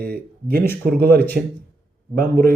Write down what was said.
Geniş kurgular için ben burayı